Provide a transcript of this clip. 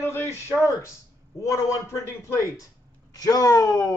Jose Sharks, 101 printing plate, Joe.